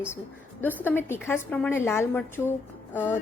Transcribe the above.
દોસ્તો, તમે તીખાસ પ્રમાણે લાલ મરચું.